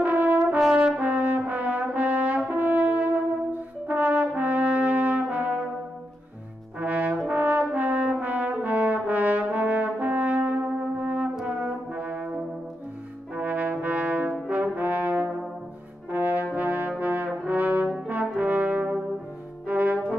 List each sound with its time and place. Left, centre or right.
0.0 s brass instrument: right
0.6 s brass instrument: centre
0.9 s brass instrument: right
6.8 s brass instrument: right